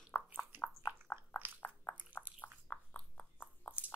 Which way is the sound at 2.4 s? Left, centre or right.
Left.